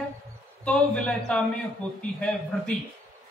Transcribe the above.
तो विलयता में होती है वृद्धि।